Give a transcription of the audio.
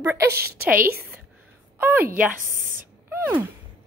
British teeth. Oh, yes.